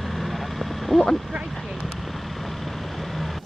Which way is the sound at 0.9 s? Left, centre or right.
Centre.